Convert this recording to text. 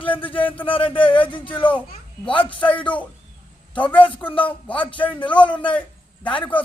ఎందుకు చేస్తున్నారంటే ఏజెన్సీలో బాక్సైడు తవ్వేసుకుందాం, బాక్సైడ్ నిల్వలు ఉన్నాయి, దానికోసం.